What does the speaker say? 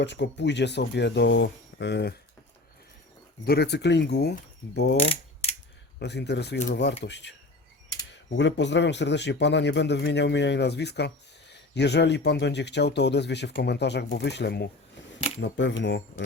Pudełeczko pójdzie sobie do recyklingu, bo nas interesuje zawartość. W ogóle pozdrawiam serdecznie pana, nie będę wymieniał imienia i nazwiska. Jeżeli pan będzie chciał, to odezwie się w komentarzach, bo wyślę mu na pewno.